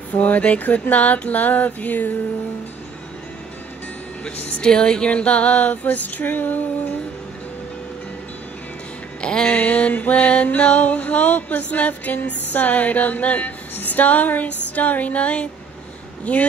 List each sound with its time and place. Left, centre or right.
0.1 s music: left
4.4 s female singing: left
4.6 s female singing: centre; by 7.0 s left
9.2 s a sound: centre
9.5 s music: left
16.3 s female singing: left